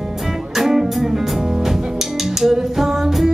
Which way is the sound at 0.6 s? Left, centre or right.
Centre.